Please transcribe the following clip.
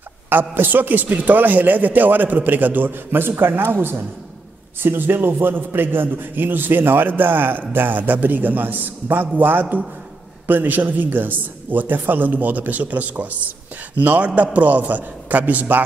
A pessoa que é espiritual, ela releva e até ora pelo pregador. Mas o carnal, Rosana, se nos vê louvando, pregando e nos vê na hora da briga, nós magoado, planejando vingança, ou até falando mal da pessoa pelas costas. Na hora da prova, cabisbaixo.